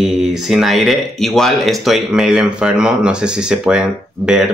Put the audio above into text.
sin aire. Igual estoy medio enfermo, no sé si se pueden ver.